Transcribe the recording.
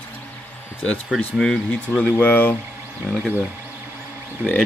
It's pretty smooth, heats really well. I mean, look at the